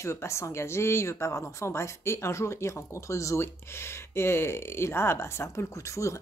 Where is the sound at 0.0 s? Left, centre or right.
Left.